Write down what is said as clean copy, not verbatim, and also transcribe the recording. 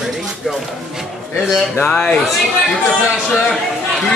Ready? Go. Hit it. Nice. Keep the pressure.